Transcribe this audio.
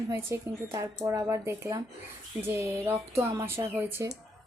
হয়েছে, কিন্তু তারপর আবার দেখলাম যে রক্ত আমাশা হয়েছে।